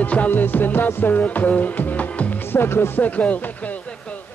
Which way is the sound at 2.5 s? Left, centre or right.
Left.